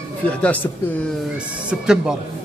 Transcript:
في 11 سبتمبر.